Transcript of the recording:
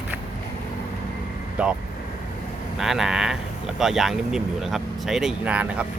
ดอก หนาๆแล้วก็ยางนิ่มๆอยู่นะครับ ใช้ได้อีกนานนะครับ